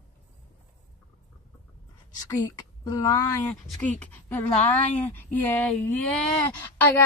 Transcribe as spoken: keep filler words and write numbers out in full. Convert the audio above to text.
Squeak the lion, squeak the lion, yeah, yeah. I got.